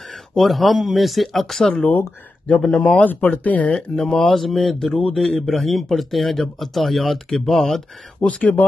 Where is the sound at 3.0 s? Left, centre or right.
Left; by 8.0 s centre.